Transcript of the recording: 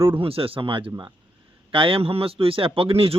શું છે સમાજમાં? કાયમ સમજતું હશે આ પગની.